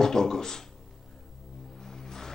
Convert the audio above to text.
100%։